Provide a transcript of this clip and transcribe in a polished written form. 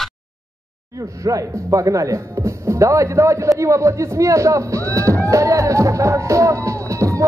Езжай, погнали. Давайте, давайте дадим аплодисментов. Зарядимся хорошо.